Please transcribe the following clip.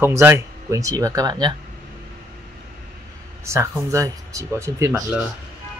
Không dây của anh chị và các bạn nhé. Sạc không dây chỉ có trên phiên bản L.